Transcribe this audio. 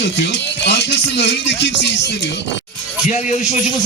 Atıyor. Arkasında önünde kimse istemiyor. Diğer yarışmacımız.